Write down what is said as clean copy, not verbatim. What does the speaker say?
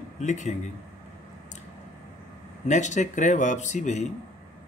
लिखेंगे। नेक्स्ट है क्रय वापसी बही।